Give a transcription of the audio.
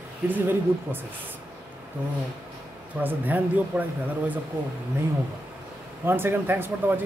It is a very good process. तो थोड़ा सा ध्यान दियो पढ़ाई पे, अदरवाइज आपको नहीं होगा। One second, thanks for the watching.